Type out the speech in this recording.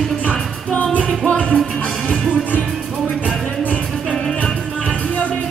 กับมันก็มีแต่ความสุขอันนี้พูดจริงเขาไม่ได้เล่นมุกถ้าเกิดมันนับขึ้นมาเที่ยวได้